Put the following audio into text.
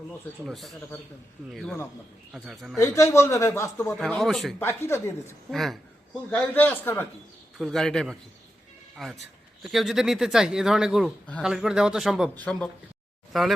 Loss হয়েছে, টাকাটা ফেরত দেন, দিব না আপনাকে। আচ্ছা আচ্ছা, না। এইটাই বলবে ভাই বাস্তবতা। আমি তো হ্যাঁ, অবশ্যই। বাকিটা দিয়ে দিচ্ছি। ফুল গাড়িটাই আজকাল বাকি। ফুল গাড়িটাই বাকি। আচ্ছা, তো কেউ যদি নিতে চায় এ ধরনের গরু কালেক্ট করে দেওয়া তো সম্ভব? সম্ভব। তাহলে।